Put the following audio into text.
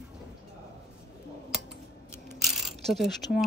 Co tu jeszcze mam?